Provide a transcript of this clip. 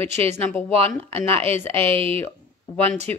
Which is number 1, and that is a 1 to